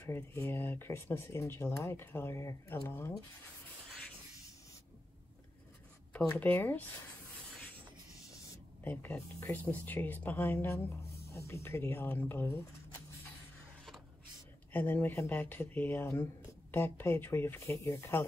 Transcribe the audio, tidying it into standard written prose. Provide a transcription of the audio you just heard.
For the Christmas in July color along. Polar bears. They've got Christmas trees behind them. That'd be pretty all in blue. And then we come back to the back page where you get your color.